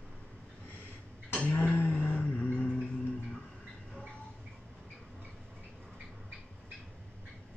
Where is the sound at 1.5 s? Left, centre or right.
Left.